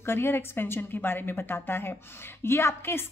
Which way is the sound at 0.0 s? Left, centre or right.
Left.